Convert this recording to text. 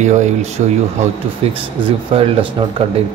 I will show you how to fix zip file does not contain.